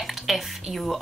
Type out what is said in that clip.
If you